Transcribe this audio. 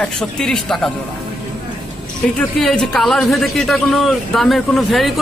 130 টাকা জোড়া। এটা কি এই যে কালার ভেদে কি এটা কোনো দামের কোনো ভ্যারি?